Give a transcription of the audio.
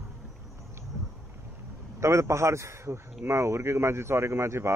तपाईँ त पहाडमा हुर्केको मान्छे, चरेको मान्छे।